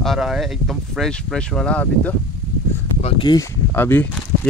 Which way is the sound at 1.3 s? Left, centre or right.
Centre.